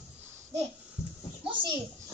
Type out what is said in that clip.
で、もし。